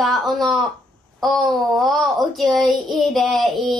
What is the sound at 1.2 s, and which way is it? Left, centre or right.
Speech, centre.